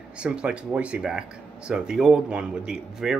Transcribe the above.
Simplex Voicevac, so the old one with the very